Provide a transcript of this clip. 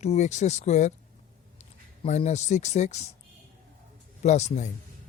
2x square minus 6x plus 9।